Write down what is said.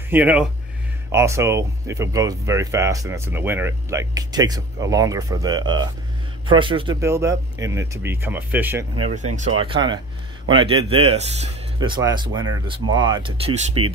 You know. Also, if it goes very fast and it's in the winter, it like takes a longer for the pressures to build up and it to become efficient and everything. So I kind of, when I did this last winter, this mod to 2-speed.